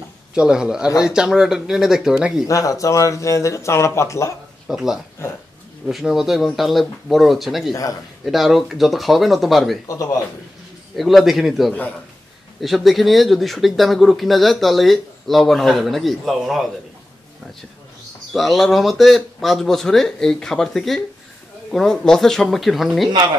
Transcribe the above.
চলে ভালো। আর এই চামড়াটা টেনে দেখতে হবে নাকি? না, চামড়া টেনে দেখে চামড়া পাতলা। পাতলা, হ্যাঁ, রসুনের মতো, এবং টানলে বড় হচ্ছে নাকি? হ্যাঁ। এটা আরো যত খাওয়াবেন তত বাড়বে, তত বাড়বে। এগুলা দেখে নিতে হবে। হ্যাঁ। এসব দেখে নিয়ে যদি সঠিক দামে গরু কিনা যায় তাহলে লাভবান হওয়া যাবে নাকি? লাভবান হওয়া যাবে। আচ্ছা, তো আল্লাহর রহমতে 5 বছরে এই খাবার থেকে কোনো লসের সম্মুখীন হননি? না।